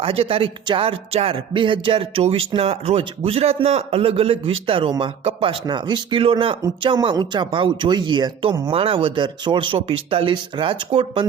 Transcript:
આજે તારીખ 4/4/2024ના રોજ ગુજરાતના અલગ અલગ વિસ્તારોમાં કપાસના 20 કિલોના ઊંચામાં ઊંચા ભાવ જોઈએ તો માણાવદર 1645, રાજકોટ.